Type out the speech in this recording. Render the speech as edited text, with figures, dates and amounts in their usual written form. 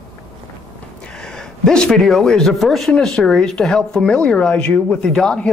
This video is the first in a series to help familiarize you with the Dot